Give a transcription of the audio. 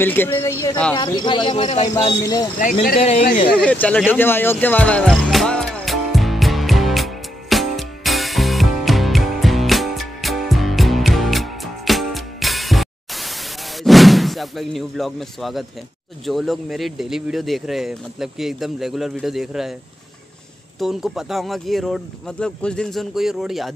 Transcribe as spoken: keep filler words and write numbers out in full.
मिलके। हाँ बिल्कुल भाई, बहुत टाइम बाद मिले, मिलते रहेंगे। चलो ठीक है भाई, okay bye bye bye bye bye bye. से आपका एक न्यू ब्लॉग में स्वागत है। तो जो लोग मेरी डेली वीडियो देख रहे हैं, मतलब कि एकदम रेगुलर वीडियो देख रहे हैं, तो उनको पता होगा कि ये रोड, मतलब कुछ दिन से उनको ये रोड याद।